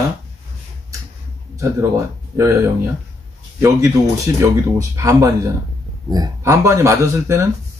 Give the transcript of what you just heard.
잘 들어봐. 여기가 0이야. 여기도 50, 여기도 50. 반반이잖아. 네. 반반이 맞았을 때는